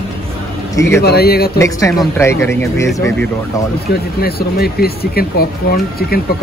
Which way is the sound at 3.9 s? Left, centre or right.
Left.